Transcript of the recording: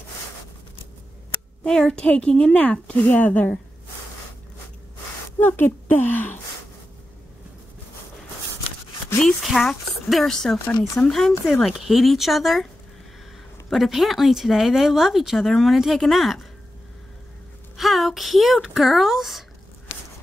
They are taking a nap together. Look at that. These cats, they're so funny. Sometimes they like hate each other, but apparently today they love each other and want to take a nap. How cute, girls.